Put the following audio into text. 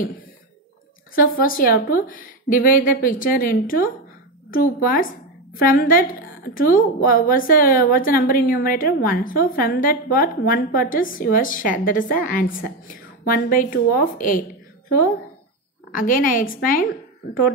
So first you have to divide the picture into two parts. From that two, what's the number in numerator? 1. So from that part, one part is your share. That is the answer. 1 by 2 of 8. So again I explain. Total.